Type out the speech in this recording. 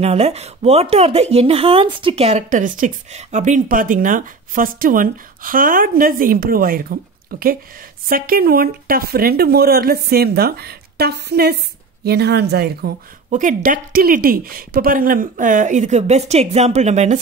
What are the enhanced characteristics அப்படின்னு பார்த்தீங்கன்னா, first one hardness improve ஆயிருக்கும். Okay, second one tough, ரெண்டு மோரார்ல same தான், டஃப்னஸ் என்ஹான்ஸ் ஆயிருக்கும். ஓகே, டக்டிலிட்டி இப்போ பாருங்களேன், இதுக்கு பெஸ்ட் எக்ஸாம்பிள் நம்ம என்ன